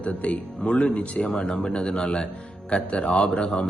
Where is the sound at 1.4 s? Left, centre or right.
Left.